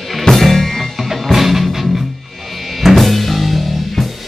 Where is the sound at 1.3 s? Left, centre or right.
Centre.